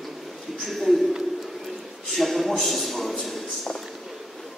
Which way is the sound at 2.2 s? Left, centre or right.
Centre.